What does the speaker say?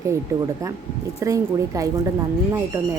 ഇട്ട് കൊടുക്കാം. ഇത്രയും കൂടി കൈകൊണ്ട് നന്നായിട്ടൊന്ന്.